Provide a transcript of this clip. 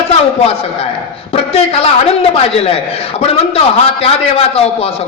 उपवासक आहे. प्रत्येकाला आनंद पाहिजे आहे. आपण म्हणतो हा त्या देवाचा उपवासक.